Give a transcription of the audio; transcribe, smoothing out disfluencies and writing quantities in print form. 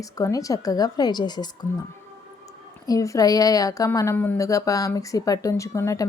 వేసుకొని చక్కగా ఫ్రై చేసేసుకుందాం. ఇవి ఫ్రై అయ్యాక మనం ముందుగా మిక్సీ పట్టించుకున్న.